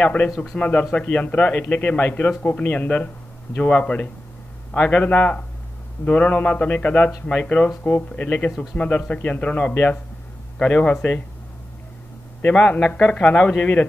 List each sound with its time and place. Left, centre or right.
0.0 s a man's voice: left
12.5 s a man's voice: centre